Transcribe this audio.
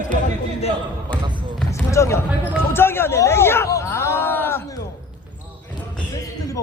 들어가는 골인데요. 소정현의 레이업! 아.